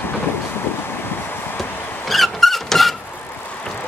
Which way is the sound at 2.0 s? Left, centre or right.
Centre.